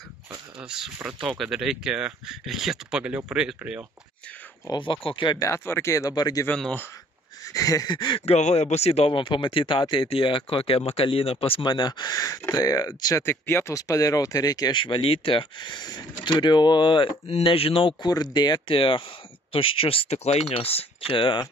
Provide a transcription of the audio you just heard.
Supratau, kad reikėtų pagaliau prieit prie jo. O va kokioj betvarkėj dabar gyvenu. Galvoju, bus įdomu pamatyt ateityje, kokia makalynė pas mane. Tai čia tik pietus padariau, tai reikia išvalyti. Turiu, nežinau, kur dėti tuščius stiklainius. Čia.